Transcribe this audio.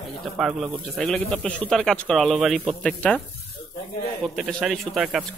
যেটা পাড়গুলো করতেছে, এগুলো কিন্তু আপনার সুতার কাজ করা অল ওভারই, প্রত্যেকটা শাড়ি সুতার কাজ।